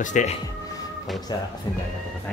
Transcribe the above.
そして、こちら仙台ありがとうございます。